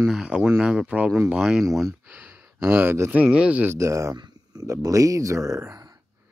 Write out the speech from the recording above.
I wouldn't have a problem buying one. The thing is the blades are.